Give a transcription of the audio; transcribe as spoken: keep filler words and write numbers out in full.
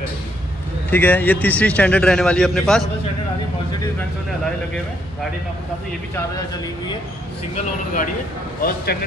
ठीक है, ये तीसरी स्टैंडर्ड रहने वाली है अपने पास। स्टैंडर्ड आ गई, मर्सिडीज बेंज वाले अलाई लगे हुए हैं गाड़ी में। आपको बता दूं ये भी चार हज़ार चली हुई है, सिंगल ओनर गाड़ी है और स्टैंडर्ड।